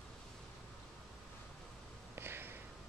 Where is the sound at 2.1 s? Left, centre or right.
Right.